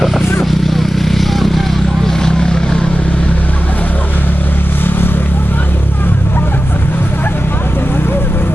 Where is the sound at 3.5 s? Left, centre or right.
Left.